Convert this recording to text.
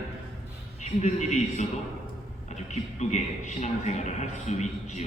힘든 일이 있어도 아주 기쁘게 신앙생활을 할 수 있지요.